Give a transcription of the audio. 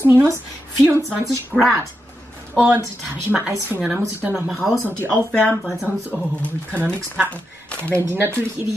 Minus 24 Grad. Und da habe ich immer Eisfinger, da muss ich dann nochmal raus und die aufwärmen, weil sonst, oh, ich kann da nichts packen. Da werden die natürlich ideal.